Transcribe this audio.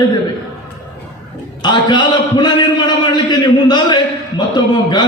ಇದ್ದೇವೆ. ಆ ಕಾಲ ಪುನಃ ನಿರ್ಮಾಣ ಮಾಡಲಿಕ್ಕೆ ನೀವು ಮುಂದಾದ್ರೆ ಮತ್ತೊಬ್ಬ.